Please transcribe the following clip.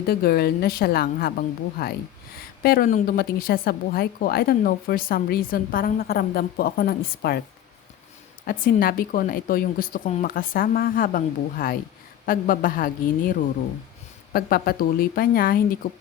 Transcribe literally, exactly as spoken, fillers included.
The girl na siya lang habang buhay. Pero nung dumating siya sa buhay ko, I don't know, for some reason, parang nakaramdam po ako ng spark. At sinabi ko na ito yung gusto kong makasama habang buhay, pagbabahagi ni Ruru. Pagpapatuloy pa niya, hindi ko